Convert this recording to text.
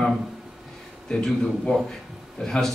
They do the work that has.